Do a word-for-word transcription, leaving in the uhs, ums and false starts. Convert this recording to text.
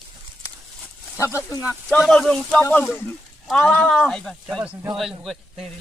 चप्पल सुंगा। चप्पल सुन, चप्पल सुन। आओ आओ आओ। चप्पल सुन। हो गइल, हो गइल।